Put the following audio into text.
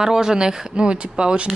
Мороженых, ну, типа, очень.